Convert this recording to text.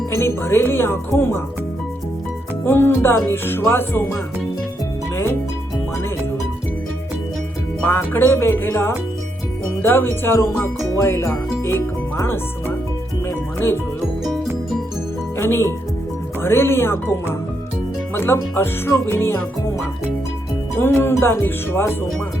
એની ભરેલી આંખોમાં, ઊંડા નિશ્વાસોમાં મેં મને જોયો. બાંકડે બેઠેલા, ઊંડા વિચારોમાં ખોવાયેલા એક માણસમાં મેં મને જોયો. એની ભરેલી આંખોમાં, મતલબ અશ્રુભીની આંખોમાં, ઊંડા નિશ્વાસોમાં.